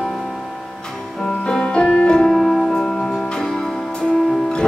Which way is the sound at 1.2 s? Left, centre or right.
Centre.